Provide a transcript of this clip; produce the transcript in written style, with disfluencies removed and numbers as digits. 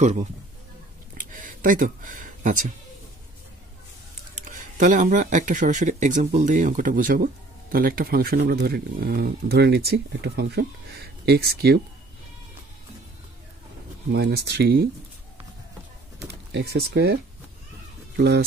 করব, তাই তো? আচ্ছা, তাহলে আমরা একটা সরাসরি এক্সাম্পল দিয়ে অঙ্কটা বোঝাবো। তাহলে একটা ফাংশন আমরা ধরে নিচ্ছি, একটা function x cube minus 3 x square plus।